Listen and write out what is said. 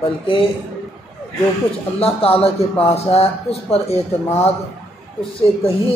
बल्कि जो कुछ अल्लाह ताला के पास है उस पर एतमाद उससे कहीं।